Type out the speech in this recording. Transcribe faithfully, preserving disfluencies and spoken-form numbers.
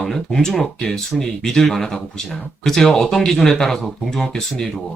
동종업계 순위 믿을 만하다고 보시나요? 글쎄요, 어떤 기준에 따라서 동종업계 순위로